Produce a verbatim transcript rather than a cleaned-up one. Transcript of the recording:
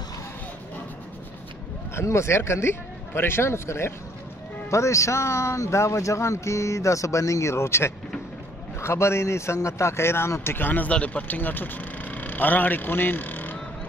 انت مس یار کندی، پریشان اس کنا یار۔ پریشان دا وجہ غان کہ داسہ بننگ ءِ روچہ۔ خبر ءِ نے سنگت آک حیران ءُ، ٹھکانہ اس داڑے پٹنگ اٹٹ، ہراڑے کنین۔